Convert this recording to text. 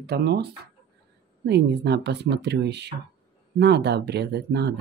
Цветонос. Ну, я не знаю, посмотрю еще. Надо обрезать, надо.